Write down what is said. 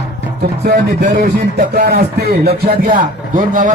तुमचं दरवर्षी तक्रार असते, लक्षात घ्या. दोन गावात.